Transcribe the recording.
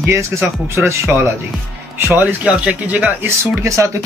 ये इसके साथ खूबसूरत शॉल आ जाएगी। शॉल इसकी आप चेक कीजिएगा। इस सूट के साथ तो।